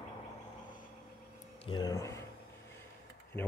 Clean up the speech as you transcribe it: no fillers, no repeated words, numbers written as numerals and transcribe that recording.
You know,